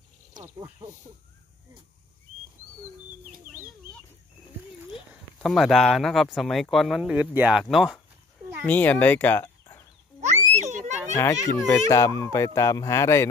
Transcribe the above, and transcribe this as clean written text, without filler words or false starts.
ธรรมดานะครับ สมัยก่อนมันอึดอยากเนาะ มีอันใดกะหากินไปตามหาได้